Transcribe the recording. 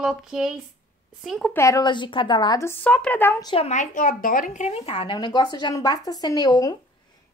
Coloquei 5 pérolas de cada lado, só pra dar um tchan a mais. Eu adoro incrementar, né? O negócio já não basta ser neon.